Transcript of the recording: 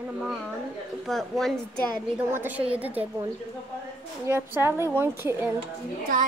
And a mom, but one's dead. We don't want to show you the dead one. Yep, sadly one kitten died.